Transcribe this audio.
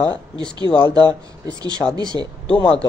जिसकी वालदा इसकी शादी से 2 माह।